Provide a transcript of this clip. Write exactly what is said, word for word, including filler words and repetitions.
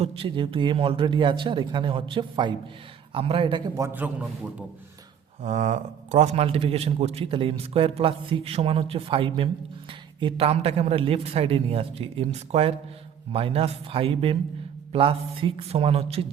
হচ্ছে যেহেতু am already আছে আর এখানে হচ্ছে ফাইভ আমরা এটাকে বজ্র গুণন করব ক্রস মাল্টিপ্লিকেশন করছি তাহলে M square plus six সমান হচ্ছে ফাইভ এম এই টার্মটাকে আমরা লেফট সাইডে নিয়ে আসছি M square minus five M plus six সমান হচ্ছে।